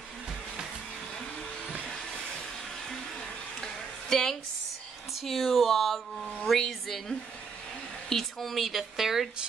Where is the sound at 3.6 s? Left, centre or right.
Centre.